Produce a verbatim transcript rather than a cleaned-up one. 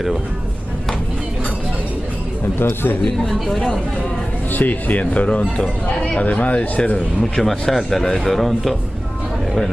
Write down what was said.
Entonces, En Toronto. Sí, sí, en Toronto. Además de ser mucho más alta la de Toronto, eh, bueno.